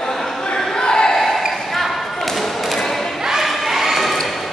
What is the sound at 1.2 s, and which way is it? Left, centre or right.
Basketball bounce, centre.